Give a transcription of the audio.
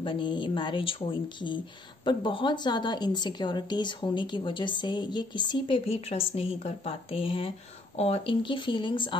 बने, मैरिज हो इनकी, बट बहुत ज़्यादा इनसिक्योरिटीज़ होने की वजह से ये किसी पे भी ट्रस्ट नहीं कर पाते हैं और इनकी फीलिंग्स।